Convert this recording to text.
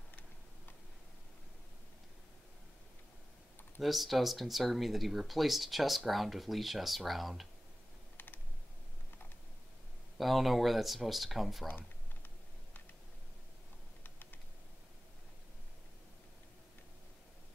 This does concern me that he replaced chess ground with Lichess round. I don't know where that's supposed to come from.